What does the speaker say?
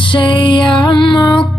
Say I'm.